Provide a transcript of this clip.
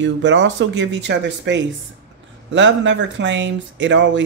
You, but also give each other space. Love never claims, it always